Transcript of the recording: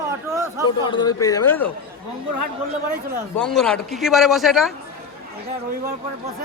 Auto সব। টোটো auto ধরে পেয়ে যাবে, তাই তো? বঙ্গরহাট বললে পরেই চলে আসবে। বঙ্গরহাট কি কি বারে বসে এটা? এটা রবিবার পরে বসে।